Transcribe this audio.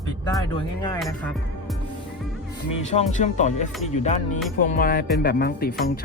ปิดได้โดยง่าย ๆนะครับ มีช่องเชื่อมต่อ USB อยู่ด้านนี้ พวงมาลัยเป็นแบบ multifunction.